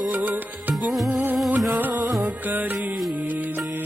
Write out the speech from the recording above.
ગુના કરીને.